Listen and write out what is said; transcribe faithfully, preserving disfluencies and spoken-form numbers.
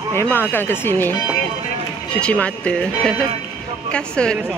Memang akan ke sini. Cuci mata. Kasut.